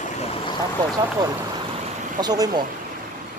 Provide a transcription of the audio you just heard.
Sample, sample. Pasukin mo.